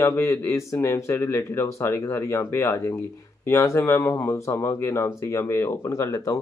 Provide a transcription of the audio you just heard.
यहाँ पे इस नेम से रिलेटेड है वो सारी के सारी यहाँ पे आ जाएंगी। तो यहाँ से मैं मोहम्मद उसामा के नाम से यहाँ पे ओपन कर लेता हूँ।